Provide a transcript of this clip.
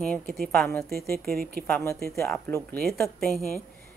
हैं, किसी फार्मेसी से, करीब की फार्मेसी से आप लोग ले सकते हैं।